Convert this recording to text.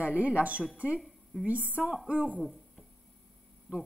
Allez l'acheter 800 euros. Donc,